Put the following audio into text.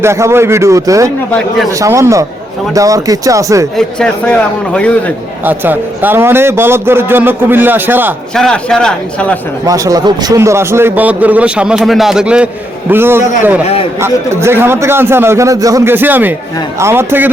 দেখাবো এই ভিডিওতে। সামান্য দেওয়ার কি ইচ্ছা আছে? ইচ্ছা আছে, এমন হয়েও যাবে। আচ্ছা, তার মানে বলদ গরুর জন্য কুমিল্লা সেরা। সেরা সেরা, ইনশাল্লাহ সেরা। মাশাআল্লাহ, খুব সুন্দর। আসলে এই বলদ গরুগুলো সামনাসামনি না দেখলে বুঝা যাবে না। যে খামার থেকে আনছে না, ওখানে যখন গেছি আমি, আমার থেকে।